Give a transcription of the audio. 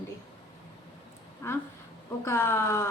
ఒక.